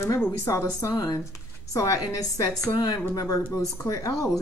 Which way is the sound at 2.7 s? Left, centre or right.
Left.